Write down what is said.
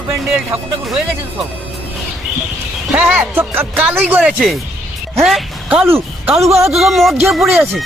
প্যান্ডেল ঠাকুর ঠাকুর হয়ে গেছে তো সব। হ্যাঁ হ্যাঁ, সব কালুই করেছে। হ্যাঁ, কালু কালু কাকা তো সব মদ খেয়ে পড়ে আছে।